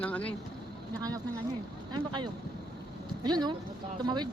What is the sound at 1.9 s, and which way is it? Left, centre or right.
Speech, centre.